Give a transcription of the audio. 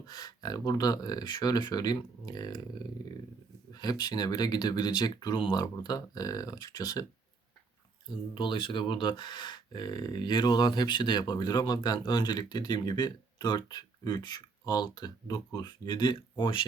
Yani burada şöyle söyleyeyim, hepsine bile gidebilecek durum var burada açıkçası. Dolayısıyla burada yeri olan hepsi de yapabilir ama ben öncelik dediğim gibi 4, 3, 6, 9, 7, 10.